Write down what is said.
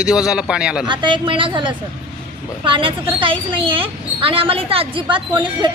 किती दिवस झालं पाणी आलं नाही? आता एक महिना झाला सर. पाण्याचं तर काहीच नाही आहे आणि आम्हाला इथं अजिबात कोणीच भेट.